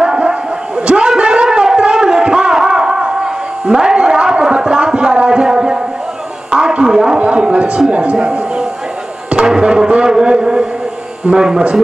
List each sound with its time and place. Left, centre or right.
0.0 s a sound: right
7.9 s speech: right
9.3 s music: centre
11.2 s a man's voice: centre